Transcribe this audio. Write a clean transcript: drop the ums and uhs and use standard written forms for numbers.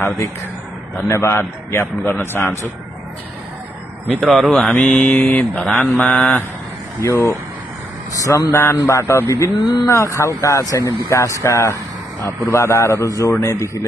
हार्दिक धन्यवाद ज्ञापन गर्न चाहन्छु। मित्रहरू, हामी धरानमा यो श्रमदानबाट विभिन्न खालका चाहिँ विकासका पूर्वाधारहरू जोड्नेदेखि।